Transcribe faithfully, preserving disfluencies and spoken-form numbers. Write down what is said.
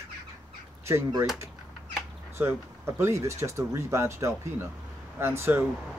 Chain brake. So I believe it's just a rebadged Alpina. And so